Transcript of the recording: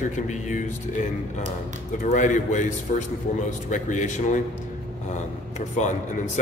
Can be used in a variety of ways. First and foremost, recreationally, for fun, and then